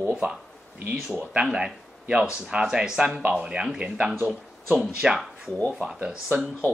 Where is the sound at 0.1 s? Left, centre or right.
Centre.